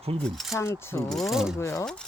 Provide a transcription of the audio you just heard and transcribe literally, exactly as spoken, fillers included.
굵은. 상추, 이거요.